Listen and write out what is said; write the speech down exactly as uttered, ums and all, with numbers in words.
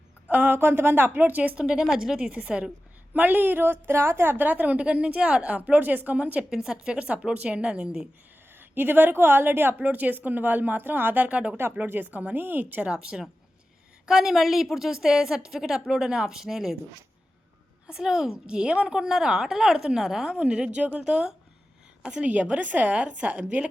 కొంతమంది అప్లోడ్ చేస్తుంటేనే మధ్యలో తీసేశారు. మళ్ళీ ఈరోజు రాత్రి అర్ధరాత్రి ఒంటి గంట నుంచి అప్లోడ్ చేసుకోమని చెప్పింది, సర్టిఫికెట్స్ అప్లోడ్ చేయండి అనింది. ఇదివరకు ఆల్రెడీ అప్లోడ్ చేసుకున్న వాళ్ళు మాత్రం ఆధార్ కార్డు ఒకటి అప్లోడ్ చేసుకోమని ఇచ్చారు ఆప్షన్. కానీ మళ్ళీ ఇప్పుడు చూస్తే సర్టిఫికెట్ అప్లోడ్ అనే ఆప్షనే లేదు. అసలు ఏమనుకుంటున్నారు? ఆటలు ఆడుతున్నారా నిరుద్యోగులతో? అసలు ఎవరు సార్ వీళ్ళకి?